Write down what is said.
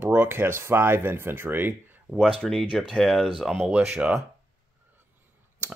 Tobruk has 5 infantry. Western Egypt has a militia.